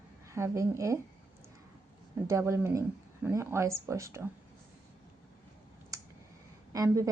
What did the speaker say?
Having a double meaning মানে অস্পষ্ট।